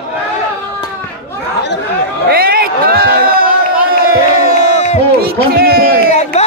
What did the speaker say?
4, continue point.